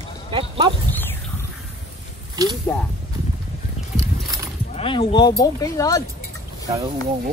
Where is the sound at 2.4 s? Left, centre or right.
Centre.